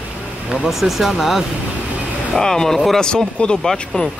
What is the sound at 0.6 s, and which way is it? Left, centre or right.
Speech, centre.